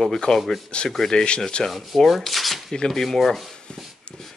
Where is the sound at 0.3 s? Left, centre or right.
Centre.